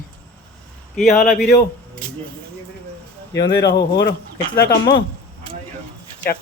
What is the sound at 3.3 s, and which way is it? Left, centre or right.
Speech, left.